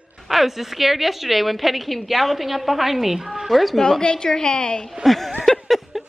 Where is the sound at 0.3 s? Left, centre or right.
Centre.